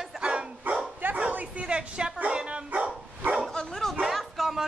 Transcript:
Definitely see that shepherd in him. A little mask almost.